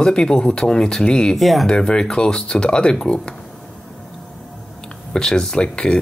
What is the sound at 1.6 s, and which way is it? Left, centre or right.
Speech, centre.